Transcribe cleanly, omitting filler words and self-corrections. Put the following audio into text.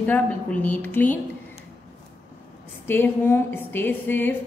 बिल्कुल neat clean. Stay home, stay safe.